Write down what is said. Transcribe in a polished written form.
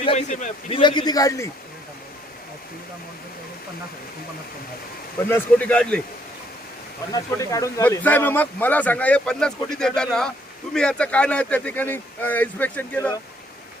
बिलं किती काढली? 50 कोटी काढले. 50 कोटी काढून झाले. मग साहेब, मग मला सांगा, हे 50 कोटी देताना तुम्ही याचं काय नाही त्या ठिकाणी इन्स्पेक्शन केलं?